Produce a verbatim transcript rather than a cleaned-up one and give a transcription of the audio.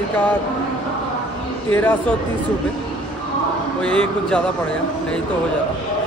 का तेरह सौ तीस रुपये, वो ये कुछ ज़्यादा पड़ गया, नहीं तो हो जाता।